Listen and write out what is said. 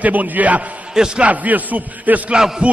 Bondye a, esklav vye soup, esklav poul.